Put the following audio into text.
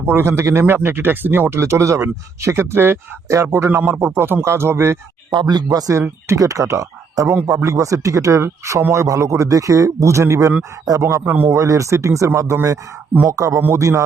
ওইখান থেকে নেমে আপনি একটি ট্যাক্সি নিয়ে হোটেলে চলে যাবেন। সেক্ষেত্রে এয়ারপোর্টে নামার পর প্রথম কাজ হবে পাবলিক বাসের টিকিট কাটা এবং পাবলিক বাসের টিকিটের সময় ভালো করে দেখে বুঝে নেবেন এবং আপনার মোবাইলের সেটিংসের মাধ্যমে মক্কা বা মদিনা।